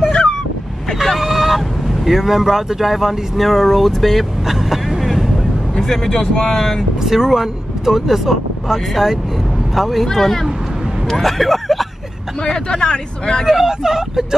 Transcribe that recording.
You remember how to drive on these narrow roads, babe? You say me just want. See, Ruan, turn this up backside. How ain't done? Maria, turn on this one again.